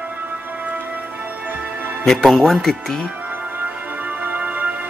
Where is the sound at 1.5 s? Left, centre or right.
Right.